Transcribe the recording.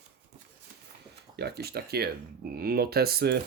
Jakieś takie notesy.